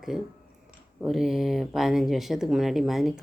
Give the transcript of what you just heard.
ஒரு 15 வருஷத்துக்கு முன்னாடி மதினி.